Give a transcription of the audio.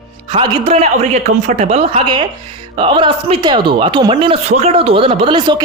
ಹಾಗಿದ್ರೇನೆ ಅವರಿಗೆ ಕಂಫರ್ಟಬಲ್. ಹಾಗೆ ಅವರ ಅಸ್ಮಿತೆ ಅದು ಅಥವಾ ಮಣ್ಣಿನ ಸೊಗಡದು, ಅದನ್ನು ಬದಲಿಸೋಕೆ.